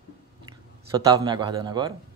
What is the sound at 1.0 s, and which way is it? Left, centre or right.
Speech, centre.